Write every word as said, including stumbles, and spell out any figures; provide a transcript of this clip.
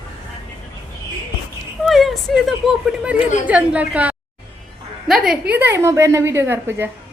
ಓಯ ಸೀದಾ ಪೋಪುನಿ ಮರ್ಯಾದೆ ಜನ್ಲಕ. ನದೇ ಇದಾಯಿ ಮೊಬೈಲ್ನ ವಿಡಿಯೋ ಕರ್ಪುಜ.